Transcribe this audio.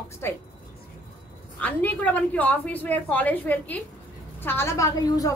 Style అన్నీ కూడా మనకి office wear, college wear కి చాలా బాగా యూజ్.